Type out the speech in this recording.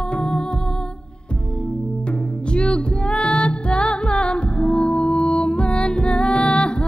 Juga tak mampu menahan.